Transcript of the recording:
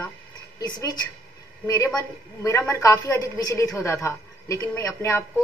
इस बीच मेरा मन काफ़ी अधिक विचलित होता था, लेकिन मैं अपने आप को।